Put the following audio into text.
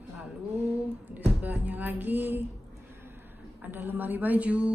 Lalu di sebelahnya lagi ada lemari baju.